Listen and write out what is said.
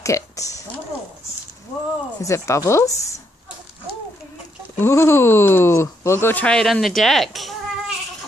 Bubbles. Whoa. Is it bubbles? Ooh, we'll go try it on the deck.